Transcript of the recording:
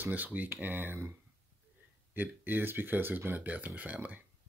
This week, and it is because there's been a death in the family.